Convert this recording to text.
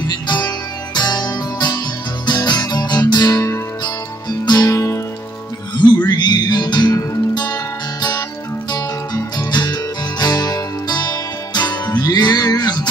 Who are you? Yeah.